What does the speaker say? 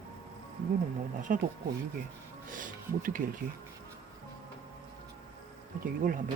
이거는 뭐 나사도 없고 이게 뭐 어떻게 열지? 하여튼 이걸 한번.